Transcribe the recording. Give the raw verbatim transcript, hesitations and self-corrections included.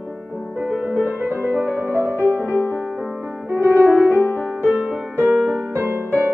(no speech)